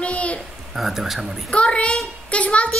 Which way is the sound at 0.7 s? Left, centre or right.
Centre.